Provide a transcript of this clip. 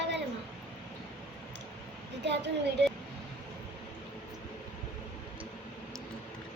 तिथे अजून व्हिडिओ.